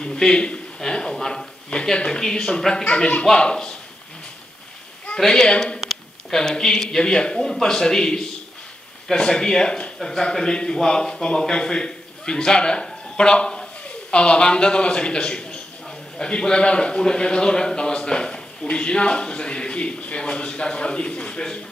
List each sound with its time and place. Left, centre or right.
0.0 s speech: centre
5.1 s a man's voice: centre